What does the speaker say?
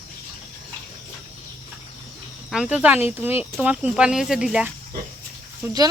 আমি তো জানি তুমি তোমার কোম্পানি হয়েছে ঢিলা, বুঝছো?